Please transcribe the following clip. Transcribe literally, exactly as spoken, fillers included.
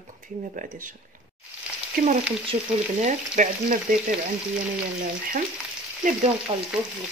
فيما بعد ان شاء الله. كما راكم تشوفوا البنات، بعد ما بدا يطيب عندي انايا اللحم نبداو نقلبوه.